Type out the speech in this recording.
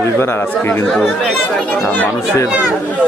রবিবার, আর আজকে কিন্তু মানুষের।